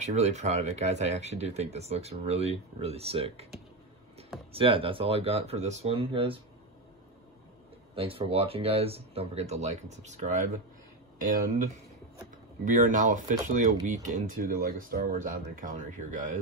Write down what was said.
Actually really proud of it, guys. I actually do think this looks really, really sick. So yeah, that's all I got for this one, guys. Thanks for watching, guys. Don't forget to like and subscribe. And we are now officially a week into the LEGO Star Wars Advent Calendar here, guys.